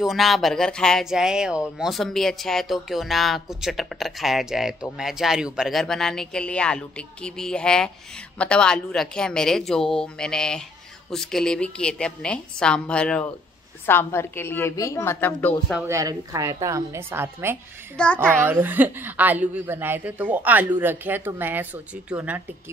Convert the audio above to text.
क्यों ना बर्गर खाया जाए और मौसम भी अच्छा है तो क्यों ना कुछ चटर पटर खाया जाए। तो मैं जा रही हूँ बर्गर बनाने के लिए। आलू टिक्की भी है, मतलब आलू रखे हैं मेरे जो मैंने उसके लिए भी किए थे अपने सांभर के लिए भी, मतलब डोसा वगैरह भी खाया था हमने साथ में, और आलू भी बनाए थे, तो वो आलू रखे हैं। तो मैं सोची क्यों ना टिक्की।